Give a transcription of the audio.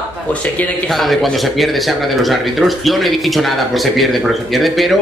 Pues se quiere quejar de cuando se pierde se habla de los árbitros. Yo no he dicho nada por se pierde, pero se pierde, pero.